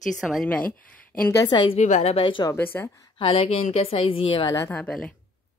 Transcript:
चीज़ समझ में आई। इनका साइज़ भी 12 बाई 24 है, हालांकि इनका साइज़ ये वाला था पहले।